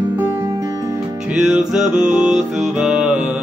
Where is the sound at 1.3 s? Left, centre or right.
Centre.